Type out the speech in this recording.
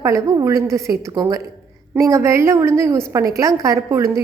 அளவு உளுந்து சேர்த்துக்கோங்க. நீங்கள் வெள்ளை உளுந்து யூஸ் பண்ணிக்கலாம், கருப்பு உளுந்து.